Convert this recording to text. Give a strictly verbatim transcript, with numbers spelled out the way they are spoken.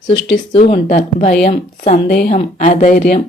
సృష్టిస్తూ ఉంటారు. భయం, సందేహం, అధైర్యం.